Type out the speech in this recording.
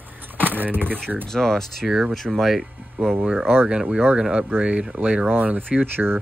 And you get your exhaust here, which we might, well, we are gonna upgrade later on in the future.